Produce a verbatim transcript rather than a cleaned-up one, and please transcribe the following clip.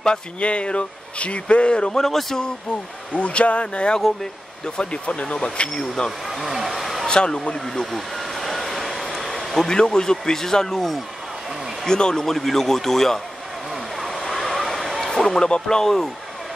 Bafinyero shipero monango supu ujana yakome. Des fois défendre no bacri oyo nano sa alongoli biloko po biloko ezopesa eza lourd. Yo na olongoli biloko toya, fo longola baplan oyo.